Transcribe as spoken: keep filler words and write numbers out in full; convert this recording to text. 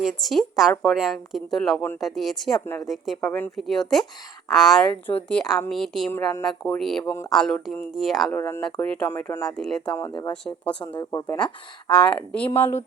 দিয়েছি, তারপরে আমি কিন্তু লবণটা দিয়েছি, আপনারা দেখতেই পাবেন ভিডিওতে। আর যদি আমি ডিম রান্না করি এবং আলু ডিম দিয়ে আলু রান্না করি, টমেটো না দিলে তো আমাদের বাসায় পছন্দই করবে না। আর ডিম আলু।